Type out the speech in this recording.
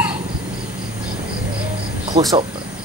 Close up.